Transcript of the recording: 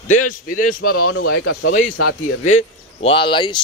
देश विदेशमा रहनुभएका सबै साथीहरूले उहाँलाई।